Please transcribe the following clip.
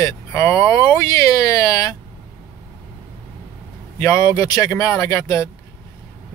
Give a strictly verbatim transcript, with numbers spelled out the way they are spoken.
Oh, yeah. Y'all go check them out. I got the